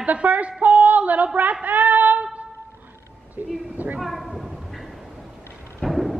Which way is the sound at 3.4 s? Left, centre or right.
Right.